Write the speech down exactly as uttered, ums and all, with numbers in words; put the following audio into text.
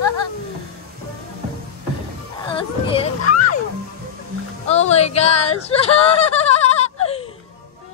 Oh, scared. Ay! Oh my gosh.